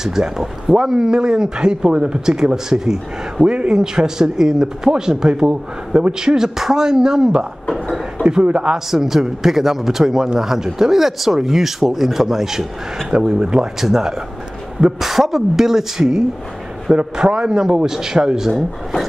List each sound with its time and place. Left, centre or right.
0.0 s a man's voice: centre; by 8.7 s right
8.7 s a man's voice: centre
13.1 s speech: right
13.7 s a man's voice: centre
18.5 s speech: centre